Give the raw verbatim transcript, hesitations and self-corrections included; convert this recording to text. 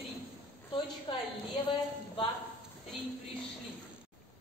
Три. Точка, левая, два, три, пришли.